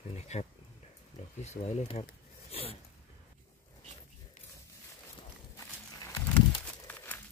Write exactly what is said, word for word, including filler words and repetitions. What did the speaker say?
นี่ครับ ดอกที่สวยเลยครับ